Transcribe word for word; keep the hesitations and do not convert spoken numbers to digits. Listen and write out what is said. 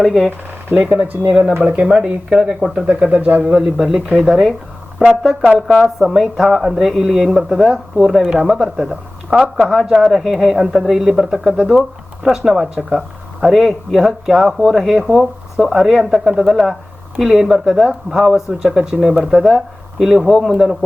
ಗಳಿಗೆ ಲೇಖನ ಚಿಹ್ನೆಗಳನ್ನ ಬಳಕೆ ಮಾಡಿ ಕೆಳಗೆ ಕೊಟ್ಟಿರ್ತಕ್ಕಂಥ ಜಾಗಗಳಲ್ಲಿ ಬರ್ಲಿಕ್ಕೆ ಹೇಳಿದ್ದಾರೆ. ಪ್ರಾತಃ ಕಾಲ್ ಕಾ ಸಮಯ ಥಾ ಅಂದ್ರೆ ಇಲ್ಲಿ ಏನ್ ಬರ್ತದ? ಪೂರ್ಣ ವಿರಾಮ ಬರ್ತದ. ಆಪ್ ಕಹಾ ಜಾ ರಹೆ ಹೈ ಅಂತಂದ್ರೆ ಇಲ್ಲಿ ಬರ್ತಕ್ಕಂಥದ್ದು ಪ್ರಶ್ನವಾಚಕ. ಅರೇ ಯಹ ಕ್ಯಾ ಹೋ ರಹೇ ಹೋ. ಸೊ ಅರೆ ಅಂತಕ್ಕಂಥದ್ದಲ್ಲ, ಇಲ್ಲಿ ಏನ್ ಬರ್ತದ? ಭಾವಸೂಚಕ ಚಿಹ್ನೆ ಬರ್ತದ. ಇಲ್ಲಿ ಹೋ ಮುಂದನು.